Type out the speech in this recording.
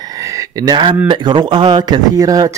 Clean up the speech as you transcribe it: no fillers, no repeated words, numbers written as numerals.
نعم، رؤى كثيرة.